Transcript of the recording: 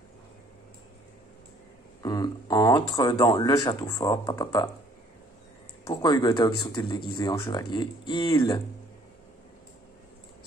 On entre dans le château fort. Papa. Pourquoi Hugo et Taoki sont-ils déguisés en chevaliers? Ils